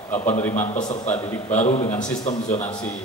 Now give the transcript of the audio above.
Penerimaan peserta didik baru dengan sistem zonasi.